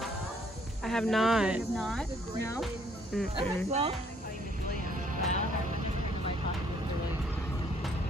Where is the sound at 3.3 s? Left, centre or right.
Right.